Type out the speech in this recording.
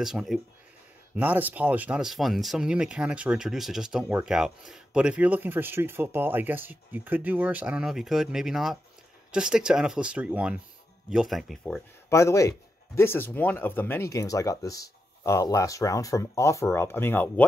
This one, it not as polished, not as fun. Some new mechanics were introduced that just don't work out. But if you're looking for street football, I guess you could do worse. I don't know if you could, maybe not. Just stick to NFL Street 1. You'll thank me for it. By the way, this is one of the many games I got this last round from OfferUp. I mean,